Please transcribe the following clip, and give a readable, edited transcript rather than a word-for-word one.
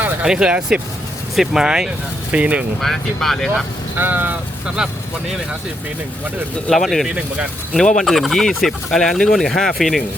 อันนี้คือแล้ว10ไม้ฟรีหนึ่ง มา10 บาทเลยครับ สำหรับวันนี้เลยครับ10ฟรีหนึ่งวันอื่น แล้ววันอื่น ฟรีหนึ่งเหมือนกัน นึกว่าวันอื่น 20อะไรนะนึกว่าหนึ่งห้าฟรีหนึ่ง